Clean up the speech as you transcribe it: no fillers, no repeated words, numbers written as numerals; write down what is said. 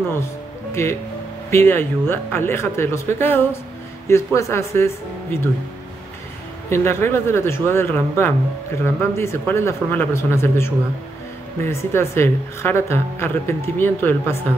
Que pide ayuda, aléjate de los pecados y después haces vidui. En las reglas de la Teshuvah del Rambam, el Rambam dice, ¿cuál es la forma de la persona hacer Teshuvah? Necesita hacer harata, arrepentimiento del pasado.